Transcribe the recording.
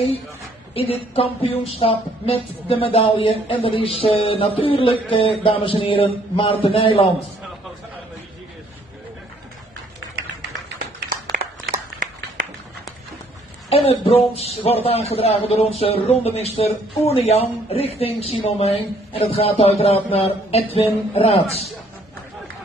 In dit kampioenschap met de medaille. En dat is natuurlijk, dames en heren, Maarten Nijland. En het brons wordt aangedragen door onze rondemister Oene Jan richting Simon Mijn. En dat gaat uiteraard naar Edwin Raads.